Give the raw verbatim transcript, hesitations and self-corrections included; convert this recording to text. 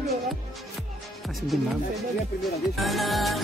Parece do nada.